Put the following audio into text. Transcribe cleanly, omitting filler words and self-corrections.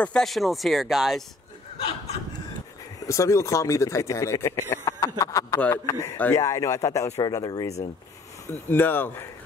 Professionals here, guys. Some people call me the Titanic, but yeah, I know. I thought that was for another reason. No.